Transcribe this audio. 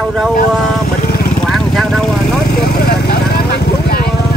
Đâu bệnh hoạn sao đâu nói cho tình mấy chú.